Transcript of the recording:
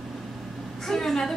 Is there another